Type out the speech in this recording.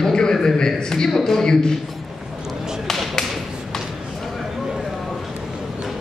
東京 MMA 杉本裕樹。